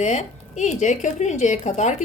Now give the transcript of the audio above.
İyice köpürünceye kadar.